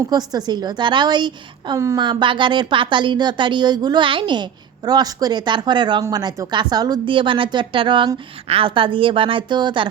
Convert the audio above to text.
মুখস্থ ছিল। তারা ওই বাগানের পাতালি লতারি ওইগুলো আইনে রস করে তারপরে রং বানাইতো। কাঁচা হলুদ দিয়ে বানাইতো একটা রং, আলতা দিয়ে বানাইতো।